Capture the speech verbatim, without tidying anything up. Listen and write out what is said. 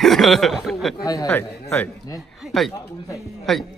はいはいはい。はい。はい。はい。